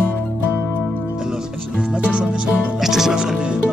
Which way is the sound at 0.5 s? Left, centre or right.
Left.